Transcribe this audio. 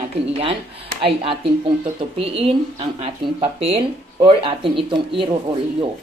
Natin iyan ay atin pong tutupiin ang ating papel or atin itong irorolyo.